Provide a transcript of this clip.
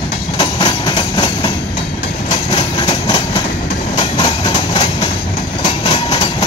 (no speech)